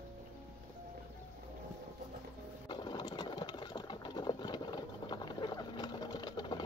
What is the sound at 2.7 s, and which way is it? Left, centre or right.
Engine, centre.